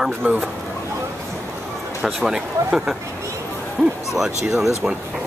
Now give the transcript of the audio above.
Arms move. That's funny. There's a lot of cheese on this one.